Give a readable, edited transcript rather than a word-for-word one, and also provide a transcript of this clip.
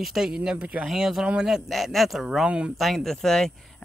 You state you never put your hands on a woman, that's a wrong thing to say.